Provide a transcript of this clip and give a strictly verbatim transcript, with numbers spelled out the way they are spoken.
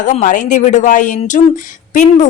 மறைந்து விடுவாய் என்றும் பின்பு.